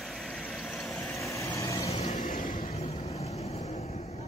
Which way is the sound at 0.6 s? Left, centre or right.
Centre.